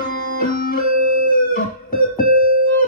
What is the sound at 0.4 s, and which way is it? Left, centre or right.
Music, left.